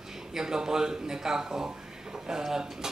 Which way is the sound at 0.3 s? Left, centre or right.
Centre.